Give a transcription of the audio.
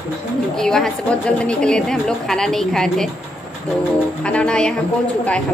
क्योंकि वहाँ से बहुत जल्द निकले थे हम लोग, खाना नहीं खाए थे, तो खाना वाना यहाँ हो चुका है।